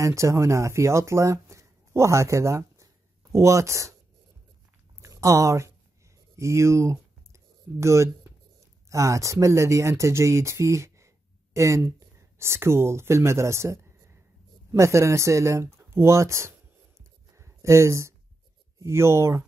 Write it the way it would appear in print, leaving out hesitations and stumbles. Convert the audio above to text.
أنت هنا في عطلة؟ وهكذا. What are you good at؟ ما الذي أنت جيد فيه؟ In school، في المدرسة. مثلا أسئلة: What is your